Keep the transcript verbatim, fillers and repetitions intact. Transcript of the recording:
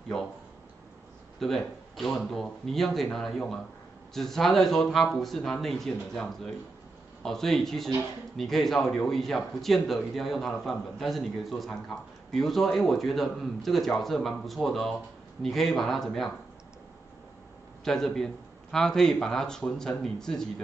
有，对不对？有很多，你一样可以拿来用啊，只是他在说它不是它内建的这样子而已。哦，所以其实你可以稍微留意一下，不见得一定要用它的范本，但是你可以做参考。比如说，哎，我觉得嗯这个角色蛮不错的哦，你可以把它怎么样，在这边，它可以把它存成你自己的。